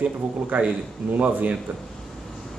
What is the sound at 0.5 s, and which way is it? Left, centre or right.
Speech, right.